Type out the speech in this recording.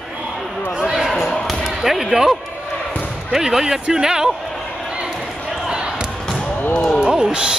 There you go. There you go. You got two now. Whoa. Oh,